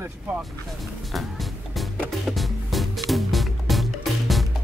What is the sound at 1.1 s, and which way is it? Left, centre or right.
Music, centre.